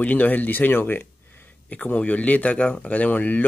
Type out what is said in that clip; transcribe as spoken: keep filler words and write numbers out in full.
Muy lindo es el diseño, que es como violeta acá. Acá tenemos.